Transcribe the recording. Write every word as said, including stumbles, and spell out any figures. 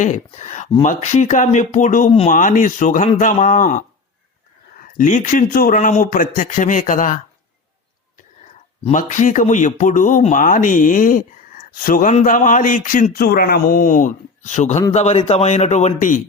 మక్షికమెప్పుడు మాని సుగంధమా లీక్షించు వ్రణము ప్రత్యక్షమే కదా. మక్షికము ఎప్పుడు మాని సుగంధమాలీక్షించు వ్రణము, సుగంధభరితమైనటువంటి.